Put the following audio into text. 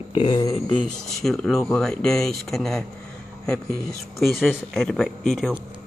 This shield logo right there is gonna have happy faces at the back detail.